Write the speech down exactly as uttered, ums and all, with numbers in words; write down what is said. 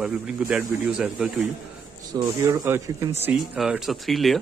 I will bring you that videos as well to you. So here, uh, if you can see, uh, it's a three layer.